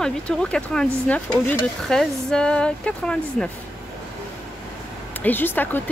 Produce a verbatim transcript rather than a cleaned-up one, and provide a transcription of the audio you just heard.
À huit euros quatre-vingt-dix-neuf au lieu de treize quatre-vingt-dix-neuf. Et juste à côté,